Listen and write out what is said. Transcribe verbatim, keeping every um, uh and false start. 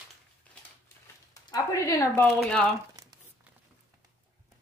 I put it in her bowl, y'all.